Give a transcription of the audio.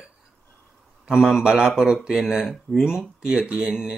තමන් බලාපොරොත්තු වෙන විමුක්තිය තියෙන්නේ.